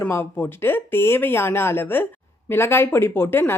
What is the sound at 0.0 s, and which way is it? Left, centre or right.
A woman's voice, left.